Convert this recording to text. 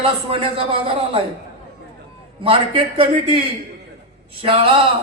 सोन्याचा बाजार आलाय. मार्केट कमिटी, शाळा.